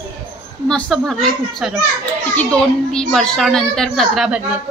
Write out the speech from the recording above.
मस्त भरले खूप सारं. किती 2-3 वर्षानंतर जत्रा भरली.